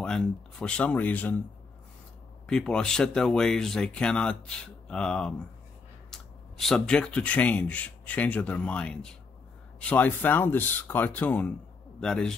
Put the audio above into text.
And for some reason, people are set their ways. They cannot subject to change of their minds. So I found this cartoon that is